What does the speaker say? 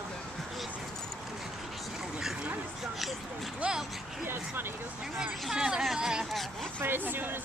Well, Yeah, it's funny. He goes, there went your collar, buddy. But as soon as